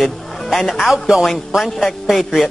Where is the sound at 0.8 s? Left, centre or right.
Centre.